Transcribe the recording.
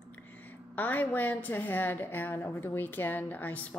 I went ahead and over the weekend I